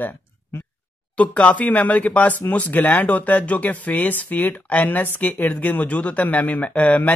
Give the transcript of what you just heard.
है। तो काफी मैमल के पास मुस्क ग्लैंड होता है जो कि face, feet, anus के इर्द गिर्द मौजूद होता है। मैनी।